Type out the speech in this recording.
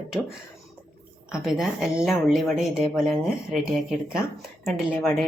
പറ്റും. അപ്പോൾ ഇതാ എല്ലാ ഉള്ളിവടയും ഇതേപോലെ അങ്ങ് റെഡിയാക്കി എടുക്കാം. കണ്ടില്ലേ, വട.